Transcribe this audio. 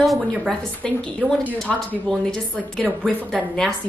When your breath is stinky. You don't want to talk to people and they just like get a whiff of that nasty